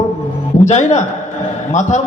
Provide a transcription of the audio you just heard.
বুঝাই না, মাথার।